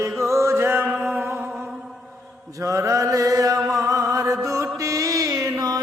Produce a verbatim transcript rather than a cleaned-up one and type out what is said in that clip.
গো যেমন ঝরালে আমার দুটি।